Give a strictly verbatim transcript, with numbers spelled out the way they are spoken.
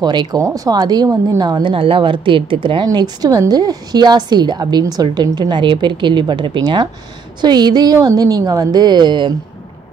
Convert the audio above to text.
குறைக்கும். ஸோ அதையும் வந்து நான் வந்து நல்லா வறுத்து எடுத்துக்கிறேன். நெக்ஸ்ட்டு வந்து ஹியா சீட் அப்படின்னு சொல்லிட்டு நிறைய பேர் கேள்விப்பட்டிருப்பீங்க. ஸோ இதையும் வந்து நீங்கள் வந்து.